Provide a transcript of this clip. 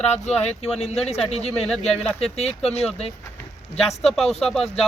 त्रास जो आहे किंवा निंदणीसाठी जी मेहनत घ्यावी लागते ते एक कमी होते. जास्त पावसापास.